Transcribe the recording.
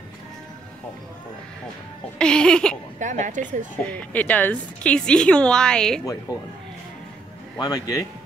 Hold on, hold on, hold on, hold on, hold on. That matches his shirt. It does. Casey, why? Wait, hold on. Why am I gay?